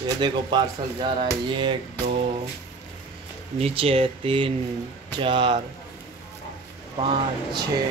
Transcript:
ये देखो पार्सल जा रहा है, 1 2 नीचे 3 4 5 6।